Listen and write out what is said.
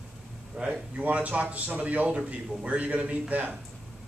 Right? You want to talk to some of the older people. Where are you going to meet them?